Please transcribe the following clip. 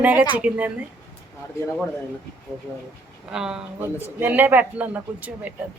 నిన్నేగా chicken తింది. ఆడ తినకూడదు ఆయన ఒకవేళ. వద్దు. నిన్నే పెట్టను అన్న, కొంచెం పెట్టద్దు.